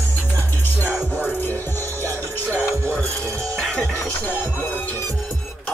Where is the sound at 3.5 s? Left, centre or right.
Centre.